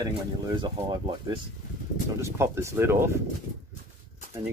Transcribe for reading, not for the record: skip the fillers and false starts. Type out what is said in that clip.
When you lose a hive like this. So I'll just pop this lid off, and you